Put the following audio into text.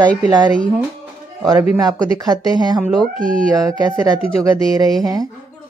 चाय पिला रही हूँ। और अभी मैं आपको दिखाते हैं हम लोग कि कैसे राती जोगा दे रहे हैं।